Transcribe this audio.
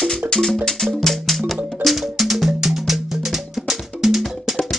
(no speech)